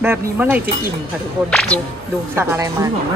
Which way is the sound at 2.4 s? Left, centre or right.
Centre.